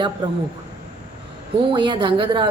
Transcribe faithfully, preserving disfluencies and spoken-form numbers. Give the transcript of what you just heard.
પ્રમુખ. હું અહીંયા ધાંગધ્રા.